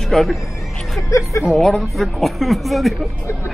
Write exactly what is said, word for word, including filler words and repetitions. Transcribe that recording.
Çıkardık. Soğarım size kolumuza diyor.